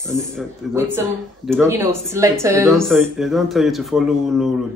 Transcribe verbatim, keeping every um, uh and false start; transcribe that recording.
And, uh, with some, they don't, you know, stilettos. They don't tell you, they don't tell you to follow no road.